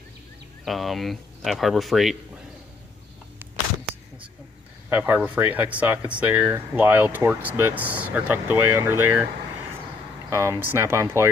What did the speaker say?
I have Harbor Freight hex sockets there. Lisle Torx bits are tucked away under there. Snap-on pliers.